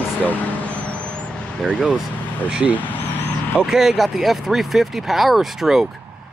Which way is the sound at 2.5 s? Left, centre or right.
Centre.